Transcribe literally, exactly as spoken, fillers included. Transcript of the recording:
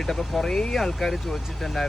അപ്പൊ കുറേ ആൾക്കാർ ചോദിച്ചിട്ടുണ്ടായിരുന്നു.